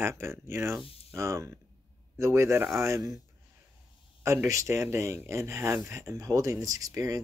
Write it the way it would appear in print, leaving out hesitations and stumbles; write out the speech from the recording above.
Happen, you know? The way that I'm understanding and am holding this experience.